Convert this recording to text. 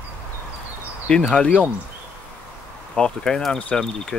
Inhalieren. Braucht ihr keine Angst haben, die